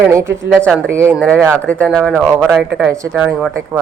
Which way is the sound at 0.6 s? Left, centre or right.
Centre.